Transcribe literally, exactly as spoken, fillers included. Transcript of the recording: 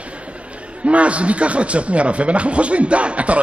מה זה, ניקח רצפט מהרופא ואנחנו חוזרים, די. אתה רואה?